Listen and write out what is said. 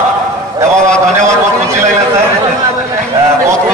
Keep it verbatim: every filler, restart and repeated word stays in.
ଏବଂ ଧନ୍ୟବାଦ। ବହୁତ ଖୁସି ଲାଗିଲା ସାର୍, ବହୁତ।